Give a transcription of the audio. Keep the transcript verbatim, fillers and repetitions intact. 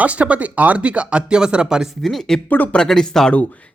రాష్ట్రపతి ఆర్థిక అత్యవసర పరిస్థితిని ఎప్పుడు ప్రకటిస్తాడు?